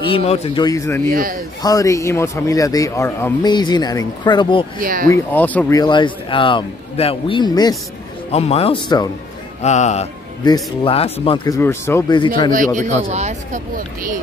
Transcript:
Emotes. Enjoy using the new holiday emotes, familia. They are amazing and incredible. Yeah. We also realized that we missed a milestone this last month because we were so busy trying to do all the content. In the last couple of days.